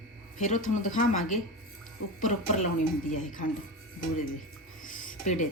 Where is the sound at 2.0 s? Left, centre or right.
Left.